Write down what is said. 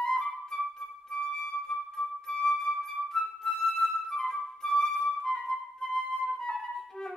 (no speech)